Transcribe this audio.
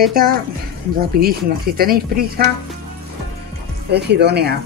Esta rapidísima, si tenéis prisa es idónea.